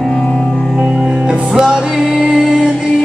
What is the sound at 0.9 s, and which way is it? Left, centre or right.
Music, centre.